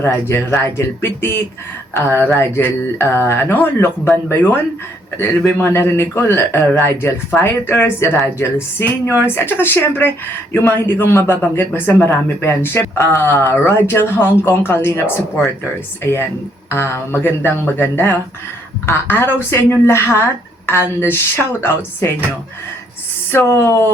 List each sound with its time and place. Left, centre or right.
0.0 s speech: left
16.6 s speech: left
23.3 s speech: left